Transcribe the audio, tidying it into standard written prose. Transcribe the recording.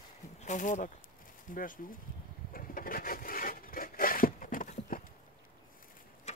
Ik zal zorgen dat ik mijn best doe.